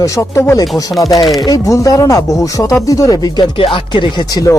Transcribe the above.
সত্য বলে ঘোষণা দেয়। এই ভুল ধারণা বহু শতাব্দী ধরে বিজ্ঞানকে আটকে রেখেছিল।